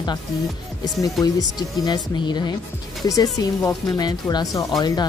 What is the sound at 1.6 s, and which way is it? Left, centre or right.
Speech, centre.